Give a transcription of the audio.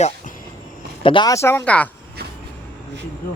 Taga-asa man ka?